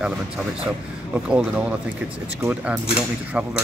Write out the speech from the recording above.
Element of it. So look, all in all, I think it's good, and we don't need to travel very.